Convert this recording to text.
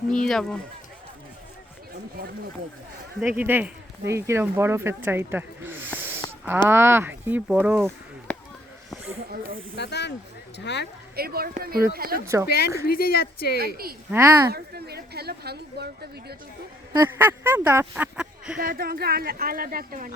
নিয়ে যাব। দেখি দে, দেখি কিরম বরফের চাইটা। আহ কি বরফ, পুরো প্যান্ট ভিজে যাচ্ছে। হ্যাঁ। দাঁড়া। তোমাকে আলাদা একটা।